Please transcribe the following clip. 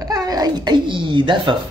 اي دفف.